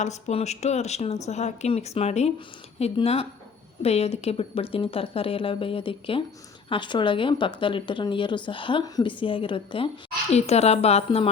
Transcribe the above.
ಕಾಲು ಸ್ಪೂನಷ್ಟು ಅರಿಶಿಣ ಸಹ ಹಾಕಿ ಮಿಕ್ಸ್ ಮಾಡಿ ಇದನ್ನ ಬೇಯೋದಕ್ಕೆ ಬಿಟ್ಬಿಡ್ತೀನಿ, ತರಕಾರಿ ಎಲ್ಲ ಬೇಯೋದಕ್ಕೆ. ಅಷ್ಟರೊಳಗೆ ಪಕ್ಕದಲ್ಲಿಟ್ಟಿರೋ ನೀರು ಸಹ ಬಿಸಿಯಾಗಿರುತ್ತೆ. ಈ ಥರ ಬಾತ್ನ.